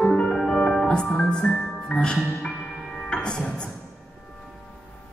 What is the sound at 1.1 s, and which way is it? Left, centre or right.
Speech, centre.